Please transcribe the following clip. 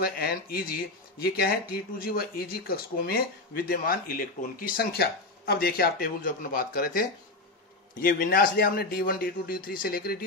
व N E G, ये क्या है, T2G व EG कक्षकों में विद्यमान इलेक्ट्रॉन की संख्या। अब देखिए आप टेबल जो अपन बात कर रहे थे, ये विन्यास लिया हमने D1 D2 D3 से लेकर D।